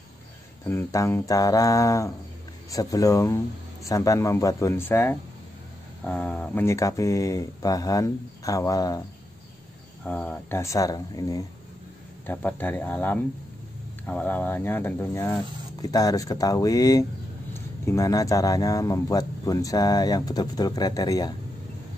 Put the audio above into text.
Tentang cara sebelum sampean membuat bonsai, menyikapi bahan awal dasar ini dapat dari alam. Awal-awalnya tentunya kita harus ketahui gimana caranya membuat bonsai yang betul-betul kriteria.